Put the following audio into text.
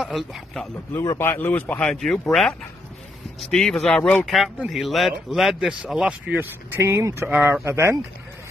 Not Lou is behind you. Brett. Steve is our road captain. He led this illustrious team to our event.